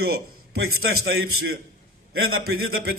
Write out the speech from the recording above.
που έχει φτάσει στα ύψη, ένα 50